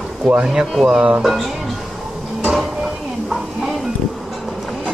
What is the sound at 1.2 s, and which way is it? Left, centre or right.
Speech, centre.